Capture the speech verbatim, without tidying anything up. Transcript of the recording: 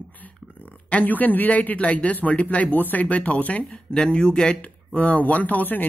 And you can rewrite it like this: multiply both sides by thousand, then you get uh, one thousand.